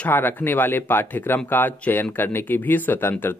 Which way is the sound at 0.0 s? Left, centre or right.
Left.